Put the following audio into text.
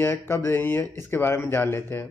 है, कब देनी है, इसके बारे में जान लेते हैं।